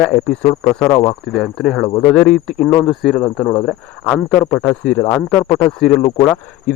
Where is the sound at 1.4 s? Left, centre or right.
Centre.